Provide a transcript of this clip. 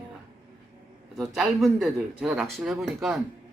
그래서 짧은 데들 제가 낚시를 해보니까.